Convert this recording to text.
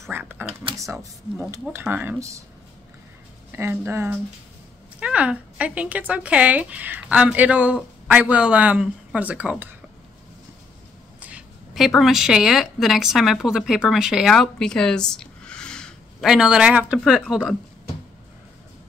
Crap out of myself multiple times. And yeah, I think it's okay. I will, what is it called? Paper mache it the next time I pull the paper mache out, because I know that I have to put, hold on.